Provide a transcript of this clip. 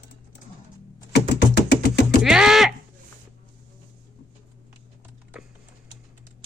Nie!